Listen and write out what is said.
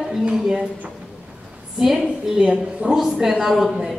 Лилия, 7 лет. Русская народная.